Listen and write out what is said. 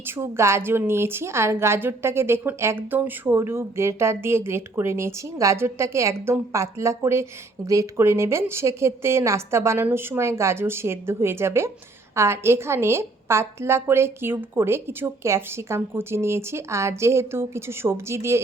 কিছু গাজর নিয়েছি, আর গাজরটাকে দেখুন একদম সরু গ্রেটার দিয়ে গ্রেট করে নিয়েছি। গাজরটাকে একদম পাতলা করে গ্রেট করে নেবেন, সেক্ষেত্রে নাস্তা বানানোর সময় গাজর সেদ্ধ হয়ে যাবে। আর এখানে পাতলা করে কিউব করে কিছু ক্যাপসিকাম কুচি নিয়েছি। আর যেহেতু কিছু সবজি দিয়ে